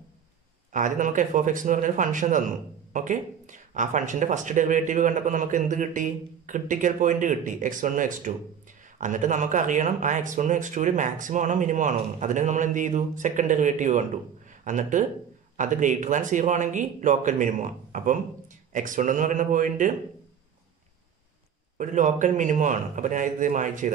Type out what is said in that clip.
ആദ്യം നമുക്ക് F of X എന്ന് പറഞ്ഞൊരു ഫംഗ്ഷൻ തന്നു. ഓക്കെ, ആ ഫംഗ്ഷന്റെ ഫസ്റ്റ് ഡെറിവേറ്റീവ് കണ്ടപ്പോൾ നമുക്ക് എന്ത് കിട്ടി? ക്രിട്ടിക്കൽ പോയിന്റ് കിട്ടി, x1 x2. എന്നിട്ട് നമുക്കറിയണം ആ x1 x2 maximum ആണോ മിനിമം ആണോ എന്ന്. അതിന് നമ്മൾ എന്ത് ചെയ്തു? സെക്കൻഡ് ഡെറിവേറ്റീവ് കണ്ടു. എന്നിട്ട് അത് greater than 0 ആണെങ്കിൽ ലോക്കൽ മിനിമം ആണ്. അപ്പം x1 എന്ന് പറയുന്ന പോയിന്റ് ഒരു ലോക്കൽ മിനിമം ആണ്. അപ്പോൾ ഞാൻ ഇത് മായ്ച്ച് ചെയ്തു.